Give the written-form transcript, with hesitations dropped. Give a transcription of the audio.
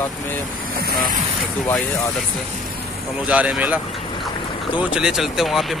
साथ में अपना सद्दू भाई है, आदर्श है। तो हम लोग जा रहे हैं मेला, तो चलिए चलते हैं वहाँ पे।